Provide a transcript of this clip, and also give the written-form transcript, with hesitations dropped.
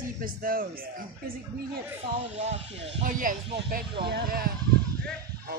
Deep as those, because we hit solid rock here. Oh yeah, there's more bedrock. Yeah.